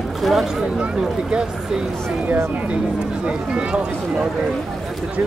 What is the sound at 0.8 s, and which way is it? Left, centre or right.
Speech, centre.